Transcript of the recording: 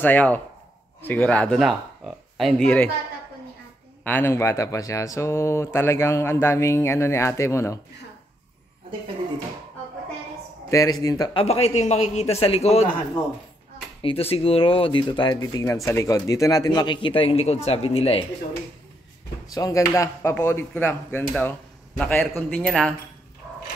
Sa'yo. Sigurado na. Oh, ay, hindi rin. Bata po ni ate. Anong bata pa siya. So, talagang ang daming ano ni ate mo, no? Ate, pwede dito. Opo, terrace po. Terrace din to. Ah, baka ito yung makikita sa likod. Manggahan, oh. Ito siguro, dito tayo titignan sa likod. Dito natin makikita yung likod, sabi nila eh. Eh, sorry. So, ang ganda. Papaulit ko lang. Ganda, oh. Naka-aircon din yan, ah.